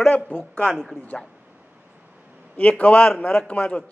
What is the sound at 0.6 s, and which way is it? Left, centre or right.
Speech, centre.